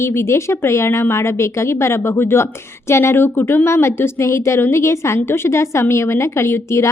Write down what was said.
ವಿದೇಶ ಪ್ರಯಾಣ ಮಾಡಬೇಕಾಗಿ ಬರಬಹುದು. ಜನರು ಕುಟುಂಬ ಮತ್ತು ಸ್ನೇಹಿತರೊಂದಿಗೆ ಸಂತೋಷದ ಸಮಯವನ್ನು ಕಳೆಯುತ್ತೀರಾ.